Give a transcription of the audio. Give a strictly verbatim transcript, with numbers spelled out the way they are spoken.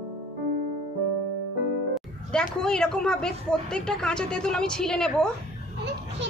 দেখো এরকমভাবে প্রত্যেকটা কাঁচা তেঁতুল আমি ছিলে নেব।